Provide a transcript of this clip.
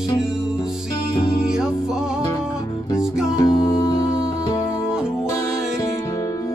To see how far it's gone away.